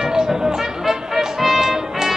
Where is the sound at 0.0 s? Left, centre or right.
Right.